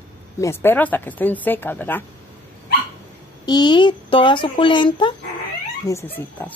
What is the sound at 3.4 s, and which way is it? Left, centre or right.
Speech, centre.